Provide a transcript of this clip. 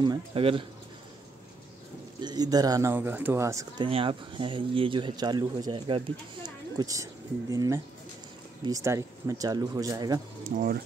है। अगर इधर आना होगा तो आ सकते हैं आप। ये जो है चालू हो जाएगा अभी कुछ दिन में, 20 तारीख में चालू हो जाएगा। और।